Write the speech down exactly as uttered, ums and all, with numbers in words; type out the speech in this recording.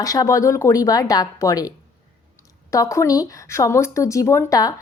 বাসা বদল করিবার ডাক পড়ে। তখনই সমস্ত জীবনটা।